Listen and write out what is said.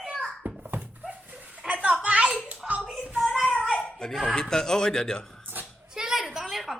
อันต่อไปของพี่เตอร์ได้อะไร อันนี้ของพีเตอร์โอ้ยเดี๋ยวเดี๋ยว ใช่เลยหนูต้องเล่นของ